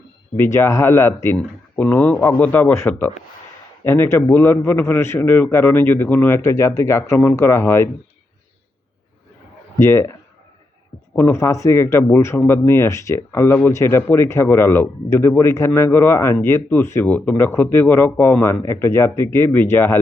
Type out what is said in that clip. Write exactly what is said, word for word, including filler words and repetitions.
বিজাহালাতিন, কোনো অজ্ঞতাবশত। এখানে একটা ভুল ইনফরমেশনের কারণে যদি কোনো একটা জাতিকে আক্রমণ করা হয়, যে কোনো ফাসিক একটা ভুল সংবাদ নিয়ে আসছে, আল্লাহ বলছে এটা পরীক্ষা করালো, যদি পরীক্ষা না করো আনজে তুসিবু, তোমরা ক্ষতি করো কমান একটা জাতিকে বিজাহাল।